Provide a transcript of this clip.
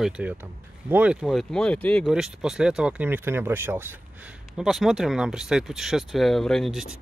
Моет ее там. Моет, моет, моет и говорит, что после этого к ним никто не обращался. Ну, посмотрим, нам предстоит путешествие в районе 10.